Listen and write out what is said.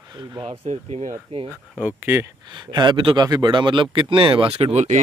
बाहर से टीमें आती हैं। ओके, है भी तो काफ़ी बड़ा, मतलब कितने हैं बास्केटबॉल?